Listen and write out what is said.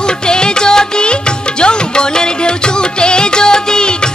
ছুটে যদি, যৌবনের ঢেউ ছুটে যদি।